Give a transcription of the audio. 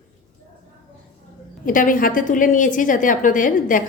এটা আমি হাতে তুলে নিয়েছি যাতে আপনাদের দেখা।